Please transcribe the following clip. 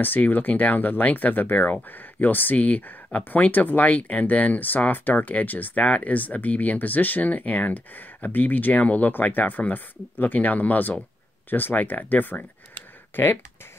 See, looking down the length of the barrel, you'll see a point of light and then soft dark edges. That is a BB in position, and a BB jam will look like that from the looking down the muzzle, just like that, different. Okay.